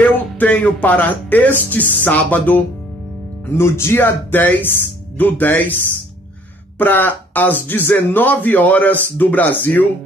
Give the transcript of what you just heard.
Eu tenho para este sábado, no dia 10 do 10, para as 19 horas do Brasil.